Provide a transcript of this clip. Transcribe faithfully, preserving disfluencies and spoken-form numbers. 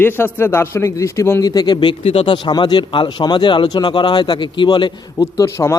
যে শাস্ত্রে দার্শনিক দৃষ্টিভঙ্গি থেকে ব্যক্তি তথা সমাজের সমাজের আলোচনা করা হয় তাকে কি বলে? উত্তর সমাজ।